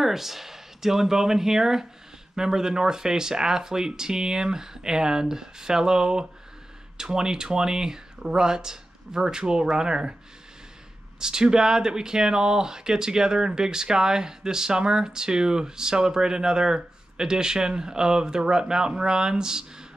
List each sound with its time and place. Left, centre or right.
0.0 s speech: centre; by 10.1 s right
11.1 s speech: right